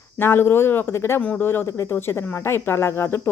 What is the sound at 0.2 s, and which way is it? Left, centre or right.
A woman's voice, left.